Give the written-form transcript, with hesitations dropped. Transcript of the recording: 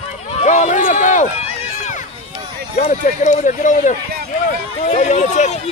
Go, Alina, go! Janacek, get over there, get over there. Go, Janacek.